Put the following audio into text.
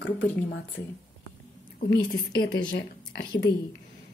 Группы реанимации. Вместе с этой же орхидеей.